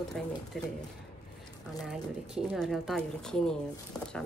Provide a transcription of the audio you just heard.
Potrei mettere anelli, orecchini, in realtà gli orecchini, cioè,